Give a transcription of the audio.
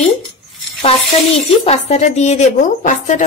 Pasta নিয়েছি, পাস্তাটা দিয়ে দেব। পাস্তাটা।